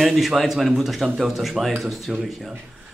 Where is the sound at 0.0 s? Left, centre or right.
Centre.